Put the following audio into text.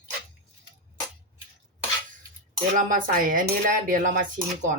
เดี๋ยวเรามาใส่อันนี้แล้ว เดี๋ยวเรามาชิมก่อน